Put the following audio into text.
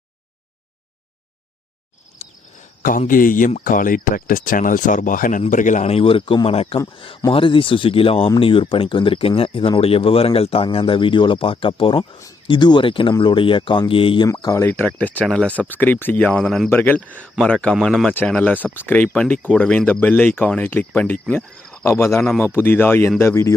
காங்கேயம் காலை tractors channel சார்பாக நண்பர்கள் அனைவருக்கும் வணக்கம். மாருதி சுசுகியில் ஆம்னி விற்பனைக்கு வந்திருக்குங்க. இதனுடைய விவரங்கள் தாங்க அந்த வீடியோவில் பார்க்க போகிறோம். இதுவரைக்கும் நம்மளுடைய காங்கேயம் காலை டிராக்டர்ஸ் சேனலை சப்ஸ்கிரைப் செய்யாத நண்பர்கள் மறக்காமல் நம்ம சேனலை சப்ஸ்கிரைப் பண்ணி கூடவே இந்த பெல் ஐக்கானை கிளிக் பண்ணிக்கங்க. அப்போ தான் நம்ம புதிதாக எந்த வீடியோ